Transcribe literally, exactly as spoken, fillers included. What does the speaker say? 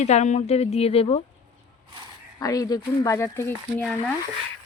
তার মধ্যে দিয়ে দেব। আর এই দেখুন, বাজার থেকে কিনে আনা।